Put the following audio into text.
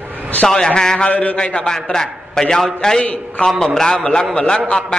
សោយអាហារហើយរឿងអីថាបានត្រាស់ ប្រយោជន៍អីខំបំរើម្លឹងម្លឹងអត់។